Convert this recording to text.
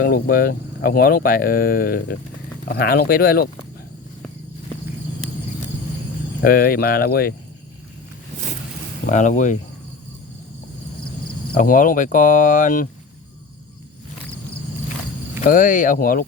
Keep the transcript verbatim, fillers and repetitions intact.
งลูกเบิงเอาหัวลงไปเออ เอาหางลงไปด้วยลูก เอ้ยมาแล้วเว้ย มาแล้วเว้ย เอาหัวลงไปก่อน เอ้ยเอาหัวลง